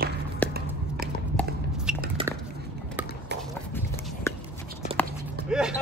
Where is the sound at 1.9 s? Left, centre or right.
Centre.